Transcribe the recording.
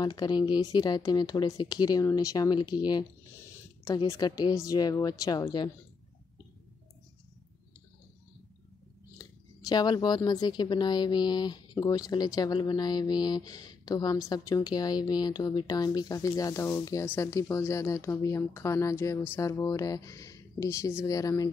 करेंगे। इसी रायते में थोड़े से खीरे उन्होंने शामिल किए ताकि इसका टेस्ट जो है वो अच्छा हो जाए। चावल बहुत मज़े के बनाए हुए हैं, गोश्त वाले चावल बनाए हुए हैं। तो हम सब चूँकि आए हुए हैं तो अभी टाइम भी काफ़ी ज़्यादा हो गया, सर्दी बहुत ज़्यादा है, तो अभी हम खाना जो है वो सर्व हो रहा है डिशेस वगैरह में।